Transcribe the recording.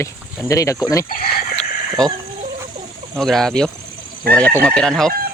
Kandiri dagko na ni. Oh. Oh, grabe oh. Wala ya pong mapiranha oh.